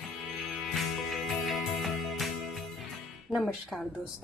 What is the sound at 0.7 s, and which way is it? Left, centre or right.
Music, centre.